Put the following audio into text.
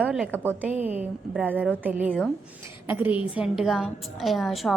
లేకపోతే బ్రదరో తెలీదు. నాకు రీసెంట్గా షాప్.